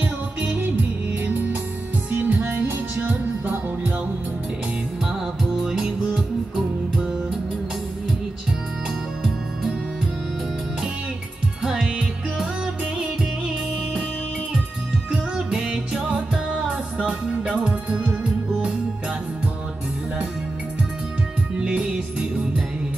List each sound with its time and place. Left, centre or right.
0.0 s music: right
2.0 s music: right
5.4 s music: centre
11.6 s music: centre
15.0 s music: centre
21.5 s music: centre